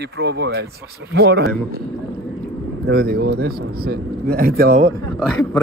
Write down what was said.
I probao već. Moramo. Ljudi, ovde sam se. Gledajte ovo, ovaj.